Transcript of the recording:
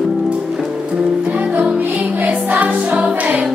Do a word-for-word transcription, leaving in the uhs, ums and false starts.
É domingo, está chovendo.